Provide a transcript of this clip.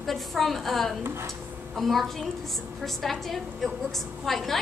But from a marketing perspective, it works quite